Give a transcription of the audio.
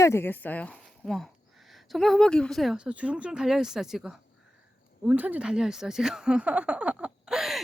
해야 되겠어요. 와, 정말 호박이 보세요. 저 주렁주렁 달려있어요 지금. 온천지 달려있어요 지금.